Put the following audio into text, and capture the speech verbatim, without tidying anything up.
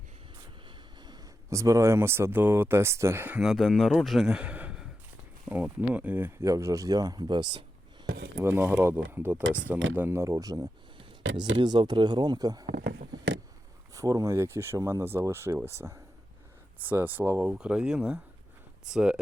Збираємося до тестя на день народження. От, ну і як же ж я без винограду до тестя на день народження. Зрізав три гронка форми, які ще в мене залишилися. Це "Слава України", це.